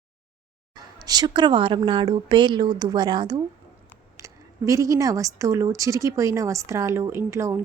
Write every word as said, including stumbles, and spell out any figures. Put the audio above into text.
శుక్రవారం నాడు పేర్లు దువ్వరాదు. విరిగిన వస్తువులు, చిరిగిపోయిన వస్త్రాలు ఇంట్లో.